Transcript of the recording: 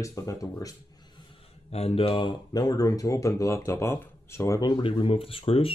But not the worst. And now we're going to open the laptop up. So I've already removed the screws.